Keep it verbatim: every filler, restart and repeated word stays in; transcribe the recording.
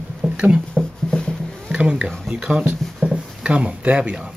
Come on. Come on, girl. You can't. Come on. There we are.